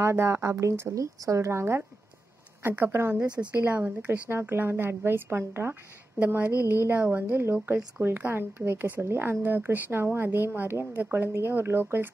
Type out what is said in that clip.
ராதா அப்படின்னு சொல்லி சொல்கிறாங்க. அதுக்கப்புறம் வந்து சுசீலா வந்து கிருஷ்ணாவுக்கெல்லாம் வந்து அட்வைஸ் பண்ணுறா, இந்த மாதிரி லீலாவை வந்து லோக்கல் ஸ்கூலுக்கு அனுப்பி வைக்க சொல்லி. அந்த கிருஷ்ணாவும் அதே மாதிரி அந்த குழந்தைய ஒரு லோக்கல்.